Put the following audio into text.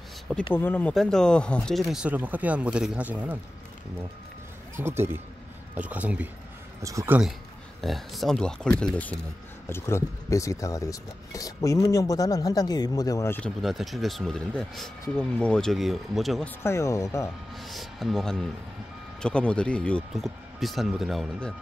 얼핏 보면은 뭐 펜더 재즈 베이스를 뭐 카피한 모델이긴 하지만은 뭐 중급 대비 아주 가성비 아주 극강의 사운드와 퀄리티를 낼 수 있는 아주 그런 베이스 기타가 되겠습니다. 뭐 입문용보다는 한 단계 윗모델 원하시는 분들한테 추천드릴 수 있는 모델인데, 지금 뭐 저기 뭐죠, 스콰이어가 한 저가 모델이 요 동급 비슷한 모델 나오는데.